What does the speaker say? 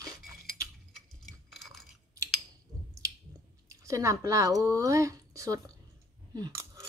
ใส่น้ำปลาร้า โอ้ย สด